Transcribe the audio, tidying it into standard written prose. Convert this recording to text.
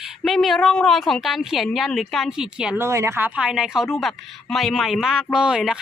ไม่มีร่องรอยของการเขียนยันหรือการขีดเขียนเลยนะคะ ภายในเขาดูแบบใหม่ ๆ มากเลยนะคะ